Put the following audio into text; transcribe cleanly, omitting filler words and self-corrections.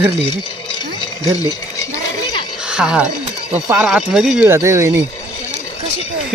धरली रे, धरली. हा, फार आतमध्ये बिळात आहे वहिनी. कशी?